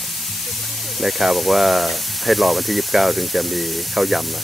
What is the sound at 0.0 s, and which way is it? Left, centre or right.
Speech, centre.